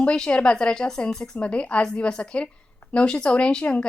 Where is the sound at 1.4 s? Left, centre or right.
Left.